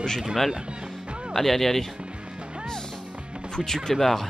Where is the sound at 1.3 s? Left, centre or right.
Centre.